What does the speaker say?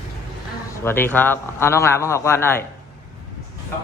สวัสดีครับเอาน้องหลามมาหอกว่านได้